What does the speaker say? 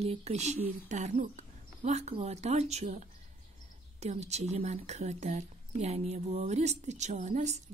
کٔشیٖرِ ترنُک وق واتان چھُ، تِم چھِ یِمن خٲطرٕ، یعنی ووورِس تہٕ چھانس۔